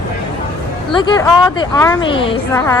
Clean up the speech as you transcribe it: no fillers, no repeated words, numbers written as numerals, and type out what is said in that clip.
Look at all the armies นะคะ